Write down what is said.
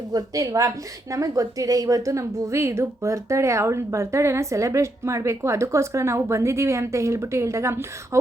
ಗೊತ್ತಿಲ್ವಾ? ನಮಗೆ ಗೊತ್ತಿದೆ, ಇವತ್ತು ನಮ್ಮ ಭುವಿ ಇದು ಬರ್ತಡೇ, ಅವಳ ಬರ್ತಡೇನ ಸೆಲೆಬ್ರೇಟ್ ಮಾಡಬೇಕು, ಅದಕ್ಕೋಸ್ಕರ ನಾವು ಬಂದಿದ್ದೀವಿ ಅಂತ ಹೇಳ್ಬಿಟ್ಟು ಹೇಳಿದಾಗ.